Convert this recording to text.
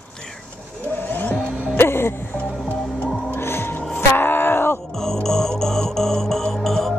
There. Foul. Oh, oh, oh, oh, oh, oh.